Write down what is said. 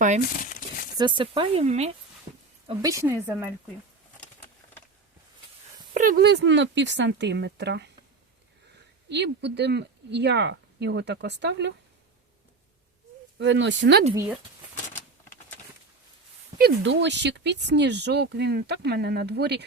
Засипаємо ми обичною земелькою. Приблизно на пів сантиметра. І будемо, я його так оставлю, виносю на двір. Під дощик, під сніжок, він так в мене на дворі.